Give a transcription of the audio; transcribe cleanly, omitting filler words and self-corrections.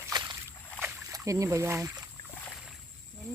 เห็นอยู่บ่ยาย